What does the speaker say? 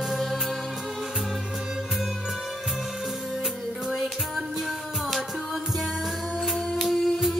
ขึ้นด้วยคำยอดดวงใจ